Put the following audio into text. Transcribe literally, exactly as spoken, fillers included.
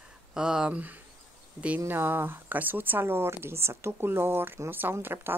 uh, din uh, căsuța lor, din sătucul lor, nu s-au îndreptat.